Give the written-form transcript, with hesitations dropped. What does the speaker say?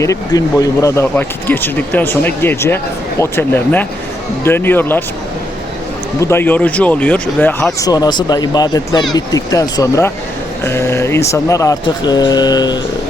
Gelip gün boyu burada vakit geçirdikten sonra gece otellerine dönüyorlar. Bu da yorucu oluyor ve hac sonrası da ibadetler bittikten sonra insanlar artık.